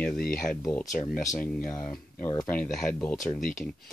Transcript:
Of the head bolts are missing, or if any of the head bolts are leaking.